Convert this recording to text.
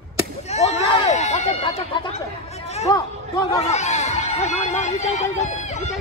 オッケー。タッチアップ、タッチアップ、タッチアップ。ゴーゴーゴーゴー。はい、回れ回れ、いけいけいけいけ。